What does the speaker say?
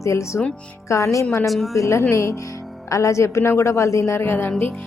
తెలుసు. కానీ మనం పిల్లల్ని అలా చెప్పినా కూడా వాళ్ళు తినరు కదండి.